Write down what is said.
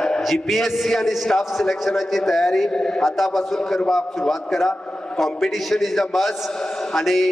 GPSC आणि staff सिलेक्शनाची तयारी आतापासून करपाक सुरवात करा. Competition is a must आणि.